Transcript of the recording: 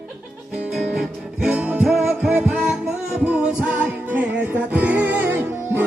ถึงเธอเคยผ่านมือผู้ชายแม่จะที่